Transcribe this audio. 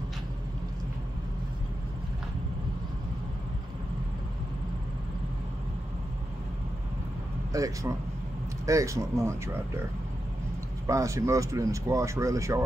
Excellent, excellent lunch right there. Spicy mustard and the squash relish.